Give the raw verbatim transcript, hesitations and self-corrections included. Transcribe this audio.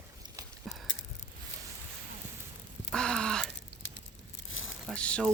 А, пошел.